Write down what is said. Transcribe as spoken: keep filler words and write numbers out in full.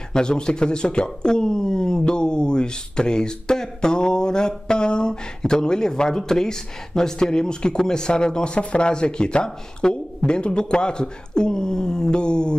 Nós vamos ter que fazer isso aqui, ó. Um, dois, três. Então, no elevado três, nós teremos que começar a nossa frase aqui, tá? Ou dentro do quatro. Um, dois,